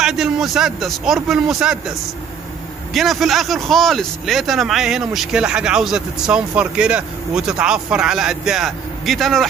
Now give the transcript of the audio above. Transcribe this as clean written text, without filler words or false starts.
المسدس، قرب المسدس. جينا في الآخر خالص لقيت أنا معايا هنا مشكلة، حاجة عاوزه تتصنفر كده وتتعفر على قدها. جيت أنا.